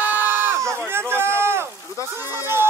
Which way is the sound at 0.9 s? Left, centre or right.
Right.